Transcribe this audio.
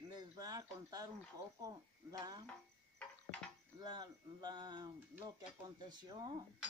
Les va a contar un poco lo que aconteció.